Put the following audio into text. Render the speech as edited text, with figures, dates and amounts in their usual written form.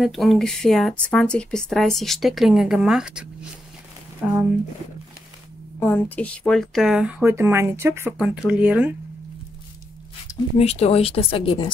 Ungefähr 20 bis 30 Stecklinge gemacht. Und ich wollte heute meine Töpfe kontrollieren und möchte euch das Ergebnis.